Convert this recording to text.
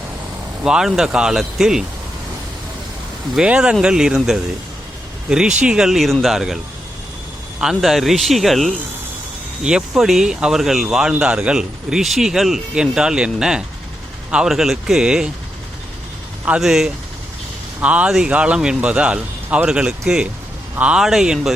வாழ்ந்த காலத்தில் வேதங்கள் இருந்தது, ரிஷிகள் இருந்தார்கள். அந்த ரிஷிகள் எப்படி அவர்கள் வாழ்ந்தார்கள்? ரிஷிகள் என்றால் என்ன? அவர்களுக்கு அது ஆதி காலம் என்பதால் அவர்களுக்கு ஆடை என்பது.